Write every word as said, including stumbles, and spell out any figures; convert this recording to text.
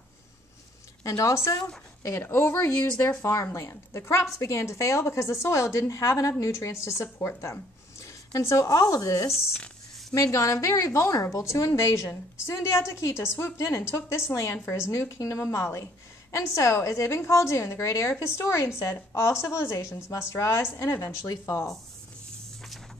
And also, they had overused their farmland. The crops began to fail because the soil didn't have enough nutrients to support them. And so all of this made Ghana very vulnerable to invasion. Sundiata Keita swooped in and took this land for his new kingdom of Mali. And so, as Ibn Khaldun, the great Arab historian, said, all civilizations must rise and eventually fall.